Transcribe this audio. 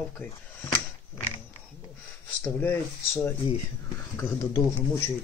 Вставляется, и когда долго мучаетесь.